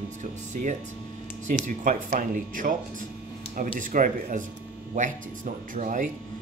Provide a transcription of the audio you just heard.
Sort of see it. Seems to be quite finely chopped. I would describe it as wet, it's not dry.